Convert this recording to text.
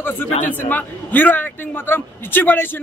చూపించిన cinema. Hero acting మాత్రం ఇచ్చి పడేసి.